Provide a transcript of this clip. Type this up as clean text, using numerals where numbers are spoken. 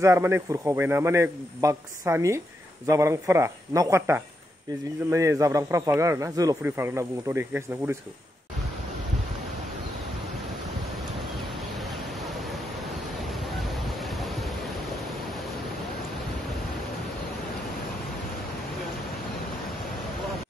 Jar माने खुरखावबायना, माने बाक्सानि जाब्रांफारा नावखाता बे माने जाब्रांफारा पार्क आरोना, जोहोलावफुरि पार्क होनना बुङोथ' देखायगासिनो फुटेजखौ।